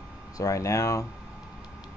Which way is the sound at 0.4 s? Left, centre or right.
Left.